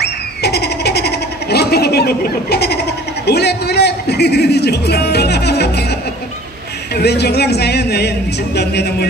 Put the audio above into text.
Ulit, ulit! Joke lang. Hindi, joke lang, Zion. Ayan, sit down ka na muna.